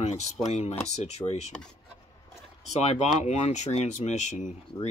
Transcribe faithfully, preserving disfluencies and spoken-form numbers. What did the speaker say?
To explain my situation. So I bought one transmission.